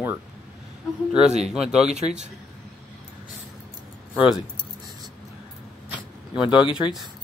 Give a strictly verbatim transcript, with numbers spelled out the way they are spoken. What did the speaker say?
Work. Rosie, you want doggy treats? Rosie, you want doggy treats?